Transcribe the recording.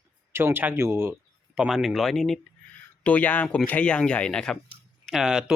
ช่วงชักอยู่ประมาณ 100 นิดๆ ตัวยางผมใช้ยางใหญ่นะครับ ตัว